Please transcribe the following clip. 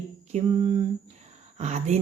അതിന്.